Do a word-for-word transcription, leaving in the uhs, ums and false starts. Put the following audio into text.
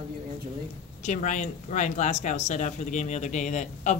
You, Angelique? Jim, Ryan, Ryan Glasgow said after the game the other day that of